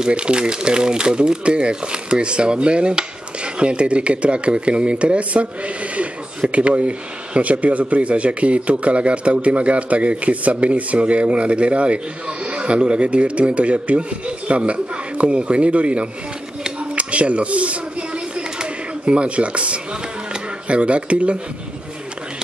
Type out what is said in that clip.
Per cui le rompo tutte, ecco, questa va bene. Niente trick e track perché non mi interessa, perché poi non c'è più la sorpresa, c'è chi tocca la carta, ultima carta, che sa benissimo che è una delle rare, allora che divertimento c'è più? Vabbè, comunque Nidorina, Shellos, Munchlax, Aerodactyl,